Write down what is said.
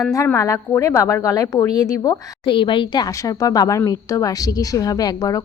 মালা করে বাবার গলায় পরিয়ে দিব। তো এই বাড়িতে আসার পর বাবার মৃত্যুবার্ষিকী সেভাবে একবারও।